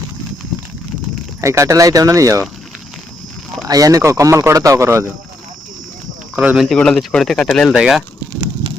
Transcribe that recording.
అవి కట్టెలు అయితే ఉండని అవన్నీ కొమ్మలు కొడతా ఒకరోజు. ఒకరోజు మంచి గుడ్డలు తెచ్చి కొడితే కట్టెలు వెళ్తాయిగా.